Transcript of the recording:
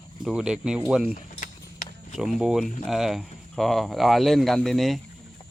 ดูเด็กนี่อ้วน สมบูรณ์ เออพอเอาเล่นกันทีนี้